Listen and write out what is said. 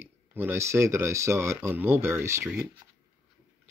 When I say that I saw it on Mulberry Street.